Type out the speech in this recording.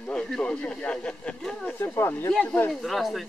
Степан, я тебе. Здравствуйте.